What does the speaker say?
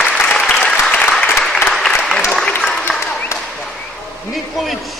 Nikolić.